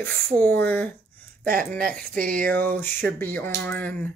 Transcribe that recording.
For that next video should be on.